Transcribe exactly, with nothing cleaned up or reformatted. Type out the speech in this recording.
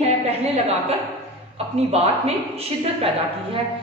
है पहले लगाकर अपनी बात में शिद्दत पैदा की है।